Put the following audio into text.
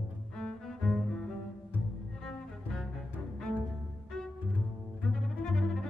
(no speech)